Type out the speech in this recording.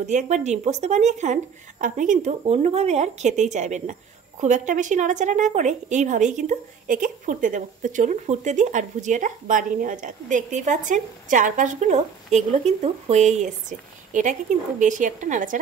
যদি একবার ডিম পোস্ত বানিয়ে খান, আপনি কিন্তু অন্যভাবে আর খেতেই চাইবেন না। খুব একটা বেশি নাড়াচাড়া না করে এইভাবেই কিন্তু একে ফুটতে দেবো। তো চলুন ফুটতে দিই আর ভুজিয়াটা বানিয়ে নেওয়া যাক। দেখতেই পাচ্ছেন চারপাশগুলো এগুলো কিন্তু হয়েই এসছে। এটাকে কিন্তু বেশি একটা নাড়াচাড়া।